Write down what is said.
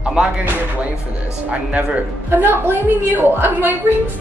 I'm not going to get blamed for this. I never. I'm not blaming you. My ring's